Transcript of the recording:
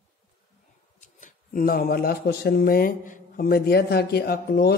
ना हमारे last question में हमें दिया था कि अ क्लोज।